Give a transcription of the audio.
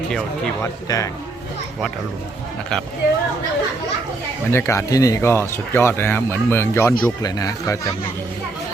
เที่ยวที่วัดแจ้ง วัดอรุณนะครับ บรรยากาศที่นี่ก็สุดยอดเลยนะเหมือนเมืองย้อนยุคเลยนะ ก็จะมี